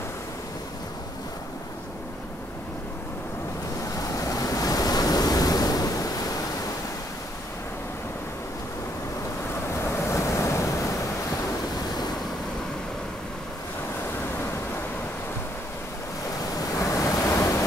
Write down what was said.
(no speech)